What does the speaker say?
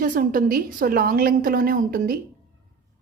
ఉంటుంది. So long లెంగ్త్లోనే ఉంటుంది.